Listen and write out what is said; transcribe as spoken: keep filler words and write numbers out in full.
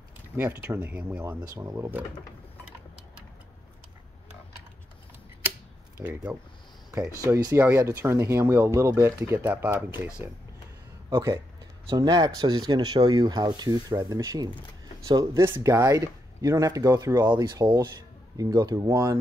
You may have to turn the hand wheel on this one a little bit. There you go. Okay, so you see how he had to turn the hand wheel a little bit to get that bobbin case in. Okay, so next, so he's gonna show you how to thread the machine. So this guide, you don't have to go through all these holes. You can go through one,